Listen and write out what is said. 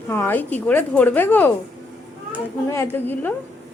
High, কি করে ধরবে গো এখনো এতগুলো।